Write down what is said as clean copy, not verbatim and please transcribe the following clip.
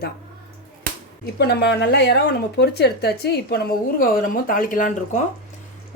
தான். இப்போ நம்ம நல்லா இறாவை நம்ம பொரிச்சு எடுத்தாச்சு. இப்போ நம்ம ஊறுகாய் நம்ம தாளிக்கலான் இருக்கோம்.